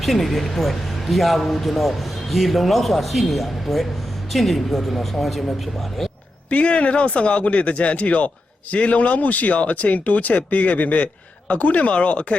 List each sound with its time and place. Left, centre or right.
0.0 s speech: centre
6.5 s speech: left